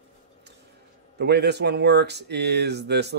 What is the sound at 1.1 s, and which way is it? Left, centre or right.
Speech, right.